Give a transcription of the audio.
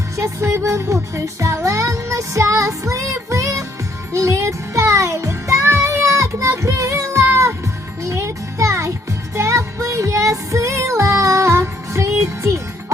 Щасливим бути, шалено щасливим. Літай, літай, як на крилах, літай, в тебе є сила в житті.